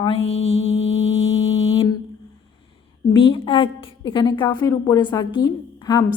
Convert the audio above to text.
আইন। বি এক, এখানে কাফের উপরে সাকিন, হামস।